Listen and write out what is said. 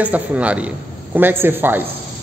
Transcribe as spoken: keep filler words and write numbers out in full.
Da funilaria. Como é que você faz?